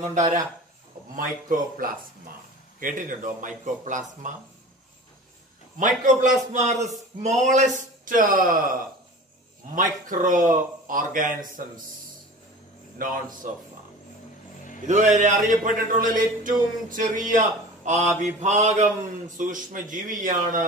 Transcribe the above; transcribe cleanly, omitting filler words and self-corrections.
ഉണ്ടാരാ? Mycoplasma. കേട്ടിട്ടുണ്ടോ mycoplasma? Mycoplasma are the smallest micro organisms known so far. ഇതുവരെ അറിയപ്പെട്ടിട്ടുള്ള ഏറ്റവും ചെറിയ ആ വിഭാഗം സൂക്ഷ്മജീവിയാണ്.